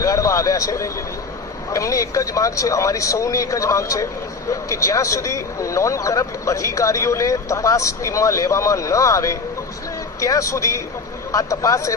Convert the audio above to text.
જગાડવા આવ્યા છે. એમની એક જ માંગ છે, અમારી સૌની એક જ માંગ છે કે જ્યાં સુધી નોન કરપ્ટ અધિકારીઓને તપાસ ટીમમાં લેવામાં ન આવે ત્યાં સુધી આ તપાસ.